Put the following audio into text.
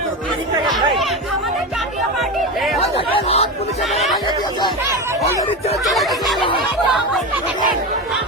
আমাদের জাতীয় পার্টি। দেখেন, হাত পুলিশে মেরে ভেঙে দিয়েছে। অলরেডি চলে গেছে। অবস্থা দেখেন।